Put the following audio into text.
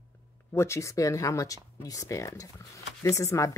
what you spend, how much you spend. This is my